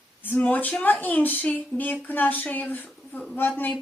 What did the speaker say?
Змочимо інший бік нашої ватної.